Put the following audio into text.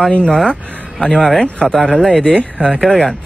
ඉන්නවා නම් අනිවාර්යෙන් කතා කරලා ඒ දේ කරගන්න.